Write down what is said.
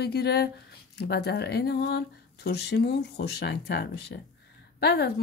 بگیره و در عین حال ترشیمون خوشرنگتر بشه. بعد از.